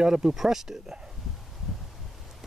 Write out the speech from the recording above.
Got a buprestid.